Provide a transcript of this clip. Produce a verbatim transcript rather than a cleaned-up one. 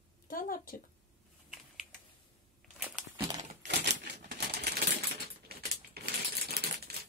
Та лапчик.